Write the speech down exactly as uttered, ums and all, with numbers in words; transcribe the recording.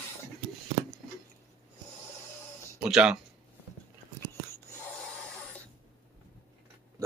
おちゃん。